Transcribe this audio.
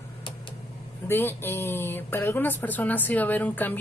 Para algunas personas sí va a haber un cambio.